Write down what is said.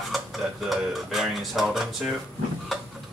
that the bearing is held into.